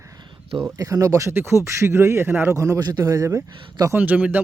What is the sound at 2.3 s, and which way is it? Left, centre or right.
Speech, right.